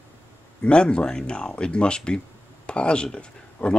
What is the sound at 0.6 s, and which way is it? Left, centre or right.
Speech, left.